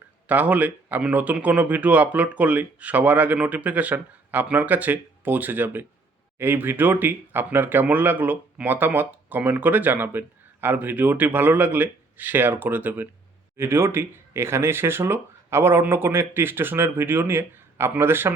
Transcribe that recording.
তাহলে আমি নতুন কোনো ভিডিও আপলোড করলেই সবার আগে নোটিফিকেশান আপনার কাছে পৌঁছে যাবে। এই ভিডিওটি আপনার কেমন লাগলো মতামত কমেন্ট করে জানাবেন, আর ভিডিওটি ভালো লাগলে শেয়ার করে দেবেন। ভিডিওটি এখানেই শেষ হলো। আবার অন্য কোনো একটি স্টেশনের ভিডিও নিয়ে আপনাদের সামনে।